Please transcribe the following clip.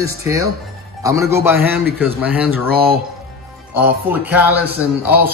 This tail, I'm gonna go by hand because my hands are all full of callus and all.